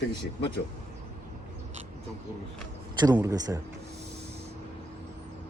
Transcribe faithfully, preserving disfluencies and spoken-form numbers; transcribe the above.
백이십 맞죠? 전 모르겠어요. 저도 모르겠어요.